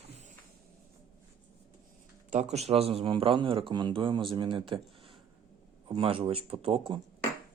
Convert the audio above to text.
Також разом з мембраною рекомендуємо замінити обмежувач потоку.